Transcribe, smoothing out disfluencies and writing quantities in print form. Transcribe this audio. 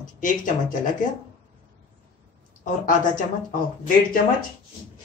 1 चम्मच चला गया और आधा चम्मच और 1.5 चम्मच।